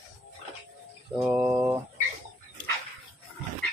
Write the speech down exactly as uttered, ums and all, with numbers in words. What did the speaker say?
So,